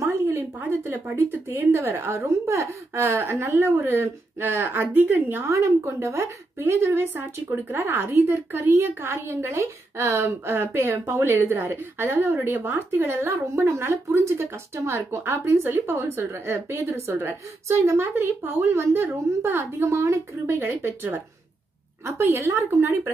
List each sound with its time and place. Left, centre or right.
0.7 s a woman's voice: right
1.9 s a woman's voice: right
3.0 s a woman's voice: right
5.5 s a woman's voice: right
16.2 s a woman's voice: right
22.4 s a woman's voice: right